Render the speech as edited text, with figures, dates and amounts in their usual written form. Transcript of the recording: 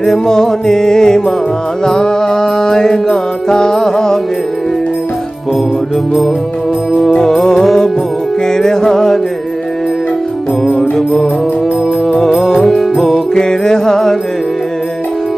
মনে মালায় গাঁথা হবে, পড়ব বুকের হারে, পড়ব বুকের হারে।